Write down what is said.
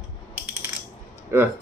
เออ